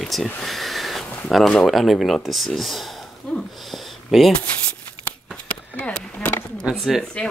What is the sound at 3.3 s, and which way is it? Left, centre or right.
Speech, centre.